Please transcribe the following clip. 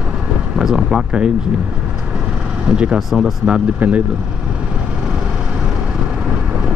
Mais uma placa aí de indicação da cidade de Penedo.